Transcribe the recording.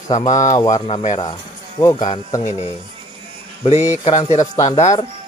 Sama warna merah. Wow, ganteng ini. Beli keran tirap standar.